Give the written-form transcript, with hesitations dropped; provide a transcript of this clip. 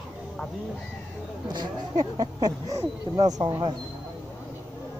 कितना सॉन्ग है।